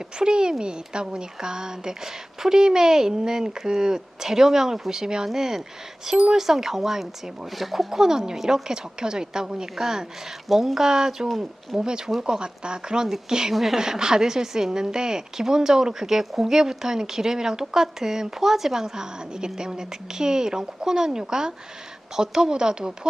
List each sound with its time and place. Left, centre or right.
0.2 s a woman's voice: right; by 7.9 s centre
7.9 s a woman's voice: centre
13.5 s a woman's voice: centre
13.7 s a woman's voice: centre